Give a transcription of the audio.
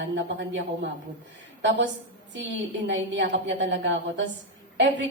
Na baka hindi ako umabot. Tapos si Inay, niyakap niya talaga ako. Tapos every